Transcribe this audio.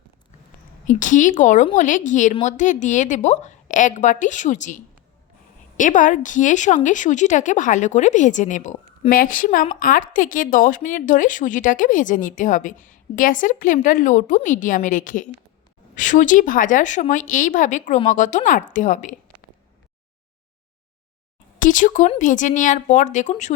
ঘি গরম হলে ঘিয়ের মধ্যে দিয়ে দেব এক বাটি সুজি। এবার ঘিয়ের সঙ্গে সুজিটাকে ভালো করে ভেজে নেব। ম্যাক্সিমাম 8 থেকে 10 মিনিট ধরে সুজিটাকে ভেজে নিতে হবে, গ্যাসের ফ্লেমটা লো টু মিডিয়ামে রেখে। সুজি ভাজার সময় এইভাবে ক্রমাগত নাড়তে হবে। কিছুক্ষণ ভেজে নেওয়ার পর দেখুন।